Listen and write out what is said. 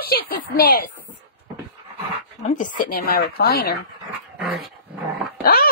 Deliciousness. I'm just sitting in my recliner. Ah!